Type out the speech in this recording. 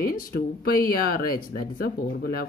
Means 2 pi r h. That is a formula.